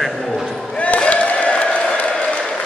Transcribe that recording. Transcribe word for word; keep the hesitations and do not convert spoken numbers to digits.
Ward.